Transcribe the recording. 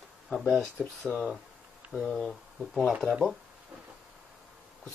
Abia aștept să îl pun la treabă. Cu